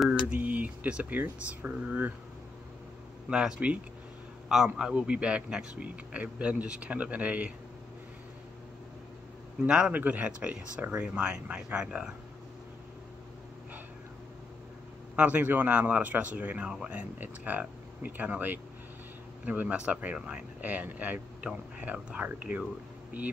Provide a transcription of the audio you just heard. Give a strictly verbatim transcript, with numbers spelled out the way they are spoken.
The disappearance for last week. Um, I will be back next week. I've been just kind of in a, not in a good headspace or in mind. My kind of, a lot of things going on, a lot of stresses right now, and it's got me kind of like in a really messed up frame of mind, and I don't have the heart to do the